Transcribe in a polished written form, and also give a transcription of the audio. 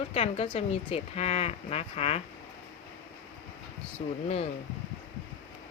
ชุดกันก็จะมี 75 นะคะ 01